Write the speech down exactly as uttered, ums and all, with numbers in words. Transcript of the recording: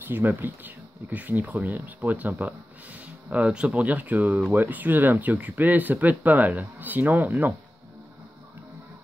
Si je m'applique et que je finis premier, ça pourrait être sympa. Euh, tout ça pour dire que, ouais, si vous avez un petit O Q P, ça peut être pas mal. Sinon, non.